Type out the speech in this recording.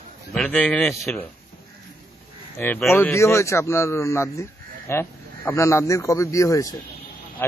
বেড়াতে এখানে এসেছিল। কবে বিয়ে হয়েছে আপনার নাতনির? হ্যাঁ, আপনার নাতনির কবে বিয়ে হয়েছে?